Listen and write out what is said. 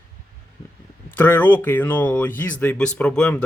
3 роки, і воно їздить без проблем.